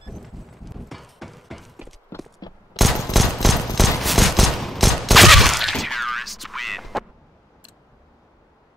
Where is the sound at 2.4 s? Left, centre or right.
Left.